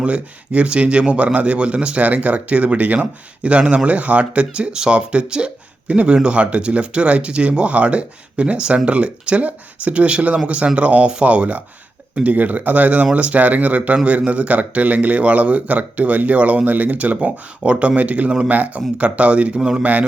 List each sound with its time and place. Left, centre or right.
0.0 s speech: right